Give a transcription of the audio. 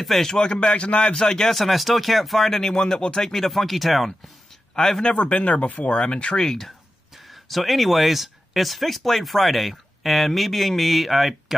Fish, welcome back to Knives, I guess, and I still can't find anyone that will take me to Funkytown. I've never been there before. I'm intrigued. So anyways, it's Fixed Blade Friday, and me being me, I